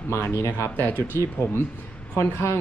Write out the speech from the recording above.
มาณนี้นะครับ แต่จุดที่ผมค่อนข้าง